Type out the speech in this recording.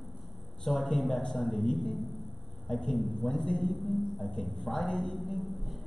So I came back Sunday evening. I came Wednesday evening. I came Friday evening.